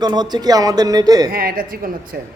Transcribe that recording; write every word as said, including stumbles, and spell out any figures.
হচ্ছে কি আমাদের নেটে? হ্যাঁ, এটা চিকন হচ্ছে।